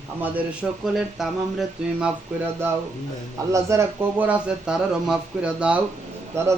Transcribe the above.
আমাদের সকলের তামামরে তুমি মাফ করে দাও। আল্লাহ, যারা কবর আছে তারারও মাফ করে দাও। তারা।